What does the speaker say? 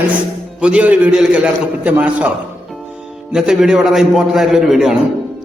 പുതിയൊരു വീഡിയോയിലേക്ക് എല്ലാവർക്കും കൃത്യമായ സ്വാഗതം. ഇന്നത്തെ വീഡിയോ വളരെ ഇമ്പോർട്ടന്റ് ആയിട്ടുള്ളൊരു വീഡിയോ ആണ്.